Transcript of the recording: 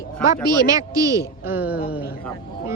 บ๊อบบี้แม็กกี้ เออ ครับ